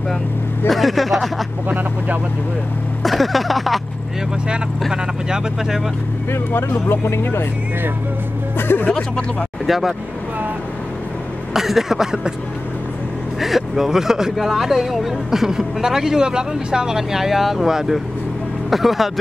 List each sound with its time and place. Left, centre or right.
0.7 s speech: centre
1.7 s speech: right
3.0 s a sound: centre
4.9 s speech: centre
6.3 s speech: left
8.5 s speech: left
9.7 s speech: centre
11.5 s speech: centre
13.4 s speech: centre